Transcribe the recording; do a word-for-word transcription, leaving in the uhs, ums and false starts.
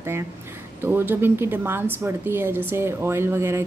हैं। तो जब इनकी डिमांड्स बढ़ती है, जैसे ऑयल वगैरह।